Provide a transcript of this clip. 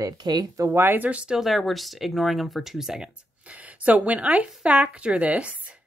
Okay, the y's are still there. We're just ignoring them for 2 seconds. So when I factor this,